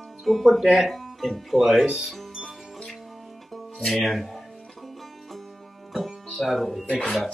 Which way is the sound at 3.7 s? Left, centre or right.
Centre.